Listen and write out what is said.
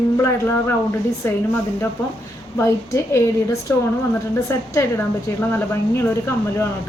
സിമ്പിളായിട്ടുള്ള റൗണ്ട് ഡിസൈനും അതിന്റെ ഒപ്പം വൈറ്റ് ADയുടെ സ്റ്റോണും വന്നിട്ടുണ്ട്. സെറ്റായിട്ട് ഇടാൻ പറ്റിയിട്ടുള്ള നല്ല ഭംഗിയുള്ള ഒരു കമ്മലുമാണ് കേട്ടോ.